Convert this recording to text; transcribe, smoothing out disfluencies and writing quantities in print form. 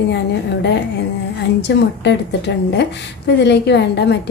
ഞാൻ ഇവിടെ 5 മുട്ട എടുത്തിട്ടുണ്ട്. അപ്പോൾ ഇതിലേക്ക് വേണ്ട മറ്റ്